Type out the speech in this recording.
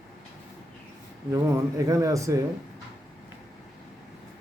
যেমন এখানে আছে।